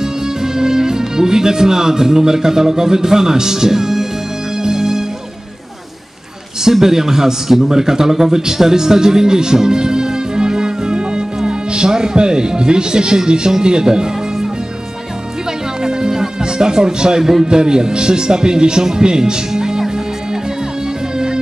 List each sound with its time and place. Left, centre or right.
0.0 s speech: centre
4.6 s music: centre
6.7 s a man's voice: centre
15.8 s music: right
17.5 s speech: right